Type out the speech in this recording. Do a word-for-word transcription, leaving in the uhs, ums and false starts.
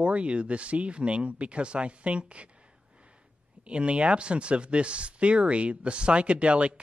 For you this evening because I think in the absence of this theory, the psychedelic